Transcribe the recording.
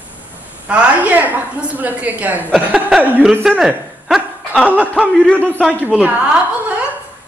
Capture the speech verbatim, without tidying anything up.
Hayır, bak nasıl bırakıyor kendini. Yürüsene. Heh, Allah, tam yürüyordun sanki Bulut. Ya Bulut.